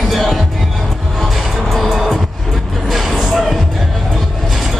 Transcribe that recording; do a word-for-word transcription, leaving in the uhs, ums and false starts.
That I need a girl that can move, make your hips.